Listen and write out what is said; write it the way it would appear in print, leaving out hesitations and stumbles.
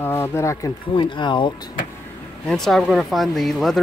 that I can point out. Inside we're going to find the leather